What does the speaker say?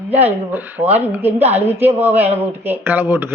எல்லாம் அழுகு போகிற இங்கேருந்து அழுதுகிட்டே போவேன் இலை போட்டுக்கே. இலை போட்டுக்கு.